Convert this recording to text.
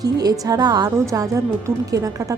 এছাড়া আরও যা যা নতুন কেনাকাটা।